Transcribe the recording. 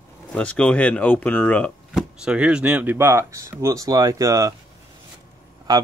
Let's go ahead and open her up. So here's the empty box. Looks like I've